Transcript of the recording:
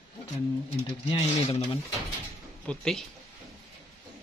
Dan induknya ini teman-teman, putih.